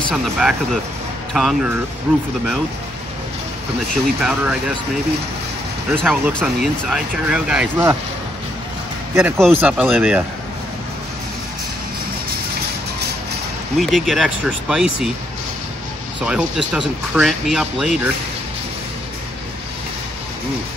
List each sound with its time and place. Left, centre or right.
0.1 s speech: centre
4.2 s speech: centre
5.9 s speech: centre
9.1 s speech: centre
13.7 s speech: centre
16.3 s speech: centre